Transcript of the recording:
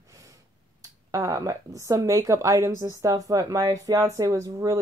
some makeup items and stuff, but my fiance was really